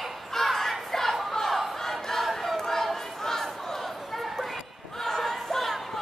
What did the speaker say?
Are unstoppable. Another world is possible. We are unstoppable.